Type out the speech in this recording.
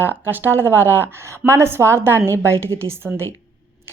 కష్టాల ద్వారా మన స్వార్థాన్ని బయటికి తీస్తుంది.